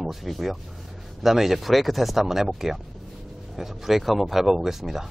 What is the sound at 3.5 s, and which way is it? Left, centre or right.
Speech, centre.